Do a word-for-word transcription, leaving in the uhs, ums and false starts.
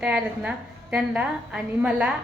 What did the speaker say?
आलेत ना त्यांना आणि मला.